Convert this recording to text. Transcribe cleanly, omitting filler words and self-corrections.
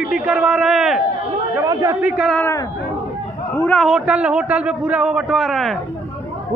करवा रहे हैं, जबरदस्ती करा रहे हैं, पूरा होटल होटल में पूरा वो बंटवा रहे हैं।